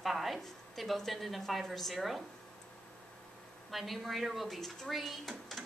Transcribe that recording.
5. They both end in a 5 or 0. My numerator will be 3.